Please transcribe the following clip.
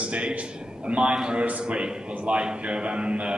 Stage, a minor earthquake was like when